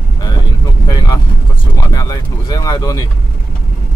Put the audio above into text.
Inhnuk pheng a, khaw chhungah te an la inhnuh zel ngai dawn a ni.